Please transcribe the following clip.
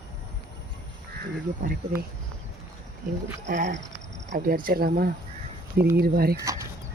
ஐயோ பறக்குதே. தேன் குடி. அப்படி அடிச்சிடலாமா? இரு இரு வாரே.